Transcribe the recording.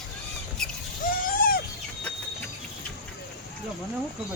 એટલે મને શું ખબર?